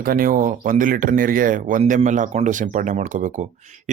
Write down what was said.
ನೀವು 1 ಲೀಟರ್ ನೀರಿಗೆ 1 ml ಹಾಕ್ಕೊಂಡು ಸಿಂಪಡಣೆ ಮಾಡ್ಕೋಬೇಕು.